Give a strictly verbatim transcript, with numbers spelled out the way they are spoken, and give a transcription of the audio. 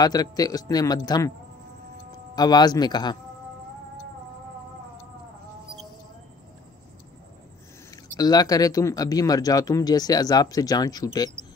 हाथ रखते उसने मद्धम आवाज़ में कहा, अल्लाह करे तुम अभी मर जाओ, तुम जैसे अज़ाब से जान छूटे।